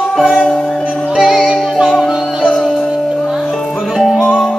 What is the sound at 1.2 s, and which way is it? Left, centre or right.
Music, centre.